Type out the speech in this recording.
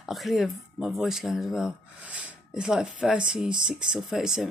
I can hear my voice going as well. It's like 36 or 37.